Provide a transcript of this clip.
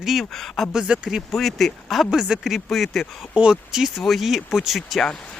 Аби закріпити от ті свої почуття.